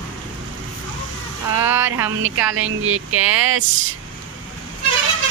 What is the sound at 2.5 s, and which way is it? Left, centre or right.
Speech, right.